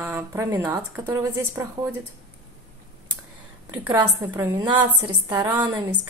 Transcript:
Променад, который вот здесь проходит. Прекрасный променад с ресторанами, с